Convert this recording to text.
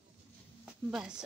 ବାସ୍।